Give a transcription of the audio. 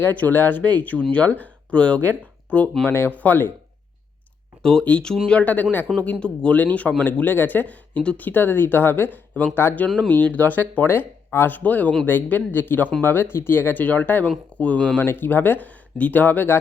চলে আসবে এই চুন জল প্রয়োগের মানে ফলে। তো এই চুন জলটা দেখুন এখনও কিন্তু গলেনি, সব মানে গুলে গেছে, কিন্তু থিতাতে দিতে হবে এবং তার জন্য মিনিট 10 পরে আসবো এবং দেখবেন যে কীরকমভাবে থিতিয়ে গেছে জলটা এবং মানে কীভাবে দিতে হবে গাছ।